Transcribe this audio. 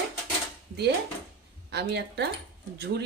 দিয়ে আমি একটা ঝুড়ি।